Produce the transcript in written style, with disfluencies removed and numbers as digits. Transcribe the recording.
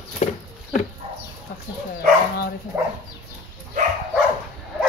Wacht even, we houden even.